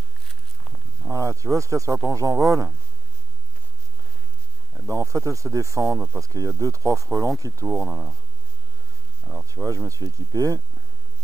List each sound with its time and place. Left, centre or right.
1.1 s speech: right
4.7 s speech: right
7.8 s speech: right
9.5 s speech: right